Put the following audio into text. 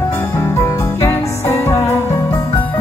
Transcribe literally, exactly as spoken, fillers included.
¿Qué será?